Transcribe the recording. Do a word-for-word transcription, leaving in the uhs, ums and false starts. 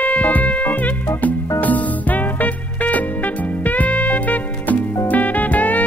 (no speech)